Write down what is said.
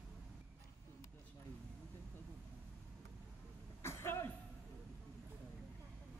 ទៅ3ទៅហូប។